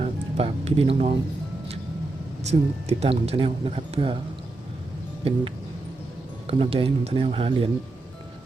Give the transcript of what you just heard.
ฝากพี่ๆน้องๆ ซึ่งติดตามหนุ่ม Channel นะครับ เพื่อ เป็น กำลังใจให้หนุ่ม Channel หาเหรียญ